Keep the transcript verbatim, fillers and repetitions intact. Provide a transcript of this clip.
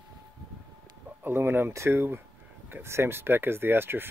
Aluminum tube, got the same spec as the Astro.